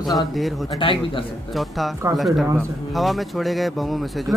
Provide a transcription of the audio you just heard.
बहुत देर हो चुकी होती है। चौथा, क्लस्टर बम। हवा में छोड़े गए बमों में से जो।